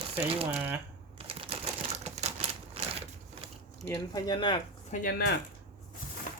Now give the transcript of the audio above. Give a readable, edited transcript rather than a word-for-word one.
เสมา เหรียญพญานาค พญานาค